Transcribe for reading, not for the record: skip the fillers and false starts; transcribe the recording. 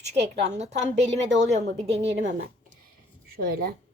Küçük ekranlı. Tam belime de oluyor mu? Bir deneyelim hemen. Şöyle.